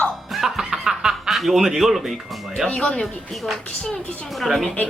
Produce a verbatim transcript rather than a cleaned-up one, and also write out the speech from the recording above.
이거 오늘 이걸로 메이크업 한 거예요? 이건 여기 이거 키싱 키싱구라미? 구라미?